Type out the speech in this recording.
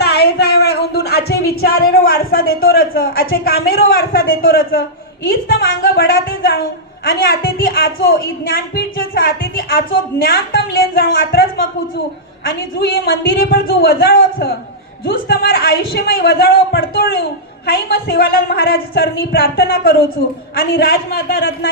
आये जाय उंदून आचे विचारेरो वारसा देतो रच, आचे कामेरो वारसा देतो रच. ईच तम आंग बढाते जाणू आणि आते ती आचो ई ज्ञानपीठ जे छ आते ती आचो ज्ञान तम लेन जाणू अत्रच म कूचू. आणि जू ये मंदिरे पर जो वजाळो छ, जूस तमार आयुष्यमय वजाळो पडतो रेऊ, हाई म सेवालाल महाराज चरणी प्रार्थना करू छू. आणि राजमाता रत्ना.